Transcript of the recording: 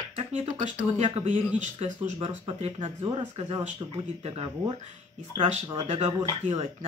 Так мне только что вот якобы юридическая служба Роспотребнадзора сказала, что будет договор, и спрашивала, договор сделать.